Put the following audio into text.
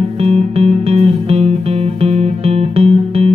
(no speech)